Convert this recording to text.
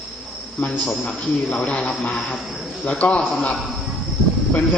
มันสมกับที่เราได้รับมาครับ แล้วก็สำหรับ เพื่อน